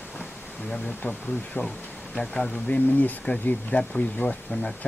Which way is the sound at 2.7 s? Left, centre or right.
Left.